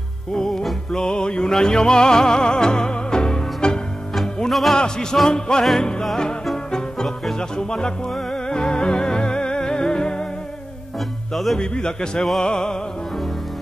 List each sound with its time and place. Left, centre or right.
0.5 s music: centre
0.9 s music: centre
4.5 s music: centre
4.7 s music: centre
5.1 s a man's voice: centre
6.4 s music: centre
11.3 s speech: centre
11.6 s a man's voice: centre